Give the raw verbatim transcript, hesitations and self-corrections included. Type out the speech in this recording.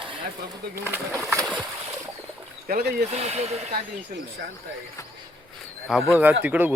नाही, प्रभू घेऊन त्याला काही व्यसन नसलं त्याचं काय टेन्शन नाही. हा बघ, हा तिकडं.